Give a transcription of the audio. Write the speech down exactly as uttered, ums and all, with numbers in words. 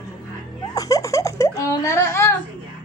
Oh, nara ah.